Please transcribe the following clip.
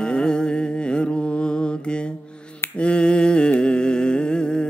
አእሩግ።